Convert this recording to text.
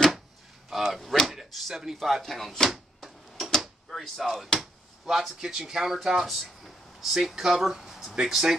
Rated at 75 pounds. Very solid. Lots of kitchen countertops, sink cover. It's a big sink.